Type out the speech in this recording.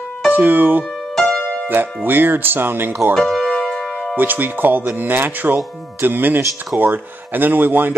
To that weird sounding chord, which we call the natural diminished chord, and then we wind